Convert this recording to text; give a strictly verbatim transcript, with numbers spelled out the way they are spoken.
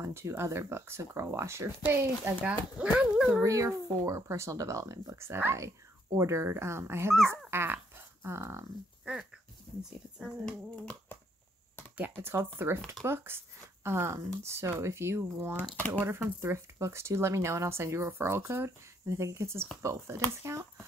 On to other books. So Girl Wash Your Face. I've got three or four personal development books that I ordered. Um, I have this app. Um, let me see if it says it. Yeah, it's called ThriftBooks. Um, so if you want to order from Thrift Books too, let me know and I'll send you a referral code. And I think it gets us both a discount.